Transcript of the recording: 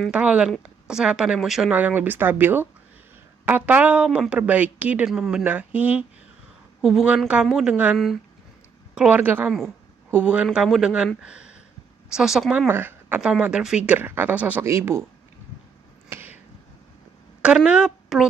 Mental dan kesehatan emosional yang lebih stabil, atau memperbaiki dan membenahi hubungan kamu dengan keluarga kamu, hubungan kamu dengan sosok mama atau mother figure atau sosok ibu. Karena